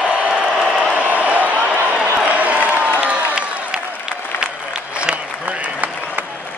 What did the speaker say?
Sean Gray.